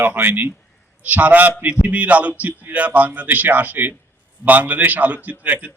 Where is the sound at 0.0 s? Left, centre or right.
Right.